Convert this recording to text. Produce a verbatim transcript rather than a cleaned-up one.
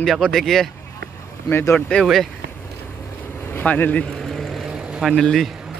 India को देखिए, मैं दौड़ते हुए फाइनली फाइनली।